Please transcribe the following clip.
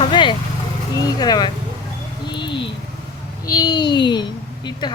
হবে ই করে আবার ই ই ই তো।